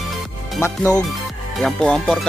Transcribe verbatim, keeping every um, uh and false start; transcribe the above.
Matnog. Ayan po ang four.